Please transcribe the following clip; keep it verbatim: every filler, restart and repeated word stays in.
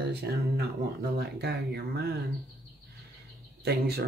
And not wanting to let go of your mind, things are.